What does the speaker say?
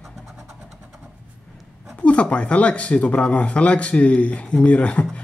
Πού θα πάει, θα αλλάξει το πράγμα, θα αλλάξει η μοίρα.